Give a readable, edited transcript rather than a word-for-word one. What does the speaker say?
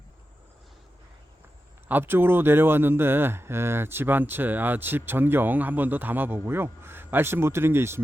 앞쪽으로 내려왔는데 집 한 채, 집 전경 한 번 더 담아보고요. 말씀 못 드린 게 있습니다.